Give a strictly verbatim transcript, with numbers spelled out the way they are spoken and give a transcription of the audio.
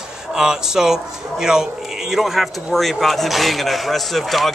Uh, so, you know, you don't have to worry about him being an aggressive dog.